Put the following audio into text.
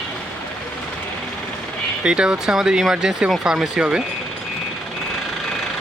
এইটা হচ্ছে আমাদের ইমার্জেন্সি এবং ফার্মেসি হবে।